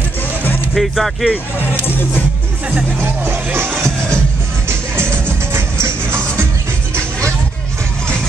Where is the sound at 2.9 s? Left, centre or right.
Right.